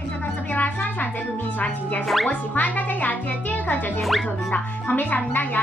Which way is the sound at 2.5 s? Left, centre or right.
Left.